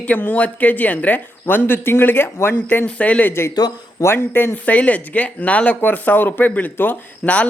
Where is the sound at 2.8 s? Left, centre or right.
Centre.